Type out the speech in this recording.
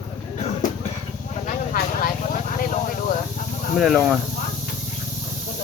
วันนั้นก็ถ่ายกันหลายคนนะไม่ได้ลงให้ดูเหรอ ไม่ได้ลงอ่ะ